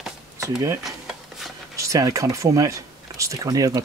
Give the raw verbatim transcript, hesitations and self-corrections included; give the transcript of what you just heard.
So you go. Standard kind of format. Got a sticker on here. I'm going to